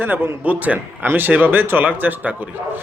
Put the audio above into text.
এবং বুঝছেন, আমি সেভাবে চলার চেষ্টা করি।